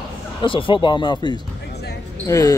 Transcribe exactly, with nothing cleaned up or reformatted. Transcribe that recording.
That's a football mouthpiece. Exactly. Yeah.